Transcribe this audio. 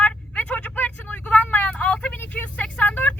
Ve çocuklar için uygulanmayan 6284.